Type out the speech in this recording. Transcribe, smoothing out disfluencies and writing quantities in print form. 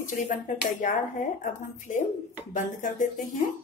खिचड़ी बनकर तैयार है। अब हम फ्लेम बंद कर देते हैं।